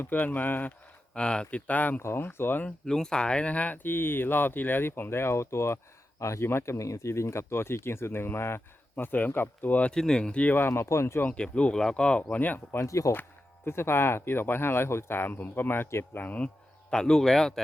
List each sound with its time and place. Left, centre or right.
0.0 s speech: left
1.1 s speech: centre
2.0 s speech: left
2.2 s speech: left
2.6 s speech: centre
3.8 s speech: left
9.1 s speech: left
9.9 s speech: centre
10.5 s speech: left
11.2 s speech: left
12.4 s speech: left
12.8 s speech: left
13.7 s speech: left
16.9 s speech: centre